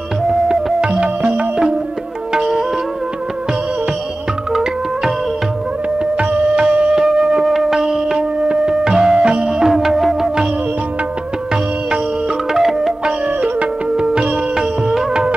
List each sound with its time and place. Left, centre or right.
0.7 s music: right
2.3 s music: centre
4.5 s music: centre
6.1 s music: right
7.1 s music: centre
10.2 s music: centre
12.5 s music: centre
13.0 s music: right
13.9 s music: centre